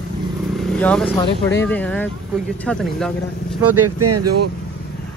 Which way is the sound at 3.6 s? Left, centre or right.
Right.